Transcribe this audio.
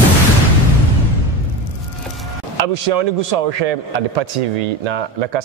Abusua, wɔne gu so a wohwɛ Adepa TV na mɛka.